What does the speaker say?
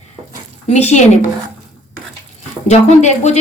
মিশিয়ে নেব। যখন দেখব যে